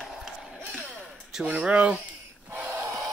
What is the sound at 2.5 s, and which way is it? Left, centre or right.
Gasp, right.